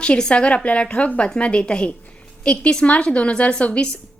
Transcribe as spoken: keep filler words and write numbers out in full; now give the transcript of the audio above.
क्षीरसागर आपल्याला ठळक बातम्या देत आहे. एकतीस मार्च दोन हजार सव्वीस.